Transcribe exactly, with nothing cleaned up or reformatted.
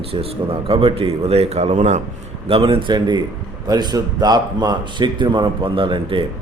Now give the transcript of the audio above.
చేసుకుందాం. కాబట్టి ఉదయకాలమున గమనించండి, పరిశుద్ధాత్మ శక్తిని మనం పొందాలంటే.